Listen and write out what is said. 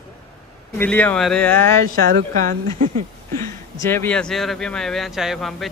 मिली हमारे यार शाहरुख खान जय भैया से। और अभी हम आए हुए हैं चाय फार्म पे।